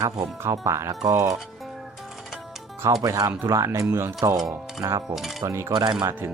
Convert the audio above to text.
ครับผมเข้าป่าแล้วก็ เข้าไปทำธุระในเมืองต่อนะครับผมตอนนี้ก็ได้มาถึง